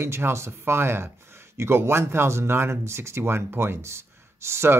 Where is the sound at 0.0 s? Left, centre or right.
Right.